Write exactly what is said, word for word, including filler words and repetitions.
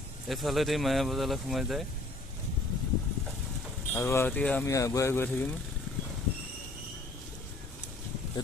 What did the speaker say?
এইফালেদি মায়া বজাৰলৈ সোমাই যায়। আৰু এতিয়া আমি আগুৱাই গৈ থাকিম।